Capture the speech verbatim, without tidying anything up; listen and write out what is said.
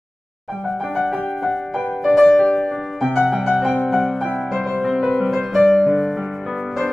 (no speech)